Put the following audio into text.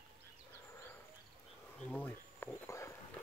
もう一本。